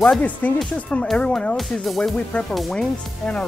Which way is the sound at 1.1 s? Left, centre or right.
Left.